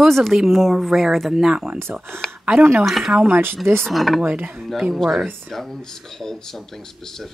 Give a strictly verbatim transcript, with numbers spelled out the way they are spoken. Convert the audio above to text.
Supposedly more rare than that one. So I don't know how much this one would be worth. That one's called something specific.